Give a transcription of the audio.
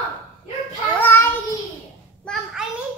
You're past me. Mom, I mean.